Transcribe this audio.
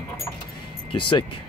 Qui est sec.